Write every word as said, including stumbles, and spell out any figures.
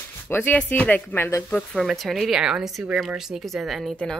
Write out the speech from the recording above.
Once you guys see like my lookbook for maternity, I honestly wear more sneakers than anything else.